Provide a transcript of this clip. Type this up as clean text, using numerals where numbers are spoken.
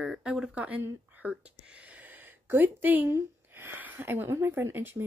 I would have gotten hurt. Good thing I went with my friend and she made